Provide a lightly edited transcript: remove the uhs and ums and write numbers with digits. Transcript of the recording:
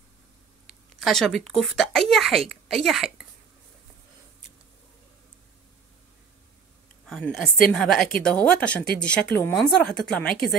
خشبة كفتة، اي حاجة اي حاجة. هنقسمها بقى كده اهوت عشان تدي شكل ومنظر، وهتطلع معاكي زي.